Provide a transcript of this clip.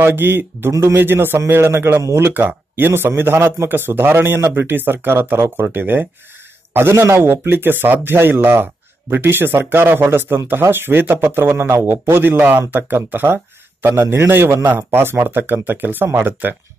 ದುಂಡು ಮೇಜಿನ ಸಮ್ಮೇಳನಗಳ ಮೂಲಕ ಏನು ಸಂವಿಧಾನಾತ್ಮಕ ಸುಧಾರಣೆಯನ್ನ ಬ್ರಿಟಿಷ್ ಸರ್ಕಾರ ತರೋಕ್ ಹೊರಟಿದೆ, ಅದನ್ನ ನಾವು ಒಪ್ಪಲಿಕ್ಕೆ ಸಾಧ್ಯ ಇಲ್ಲ, ಬ್ರಿಟಿಷ್ ಸರ್ಕಾರ ಹೊರಡಿಸಿದಂತಹ ಶ್ವೇತಪತ್ರವನ್ನ ನಾವು ಒಪ್ಪೋದಿಲ್ಲ ಅಂತಕ್ಕಂತಹ ತನ್ನ ನಿರ್ಣಯವನ್ನ ಪಾಸ್ ಮಾಡ್ತಕ್ಕಂಥ ಕೆಲಸ ಮಾಡುತ್ತೆ.